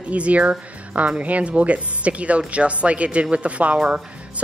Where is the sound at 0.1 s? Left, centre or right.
Right.